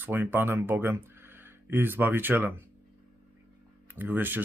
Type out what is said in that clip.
Swoim Panem, Bogiem i Zbawicielem. I uwierzcie,